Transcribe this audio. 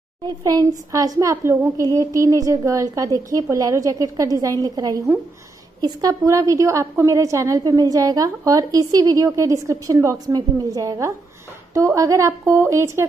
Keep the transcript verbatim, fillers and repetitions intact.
Hi friends, आज मैं आप लोगों के लिए टीनेजर गर्ल का देखिए बोलेरो जैकेट का डिज़ाइन लेकर आई हूँ। इसका पूरा वीडियो आपको मेरे चैनल पे मिल जाएगा और इसी वीडियो के डिस्क्रिप्शन बॉक्स में भी मिल जाएगा। तो अगर आपको एज के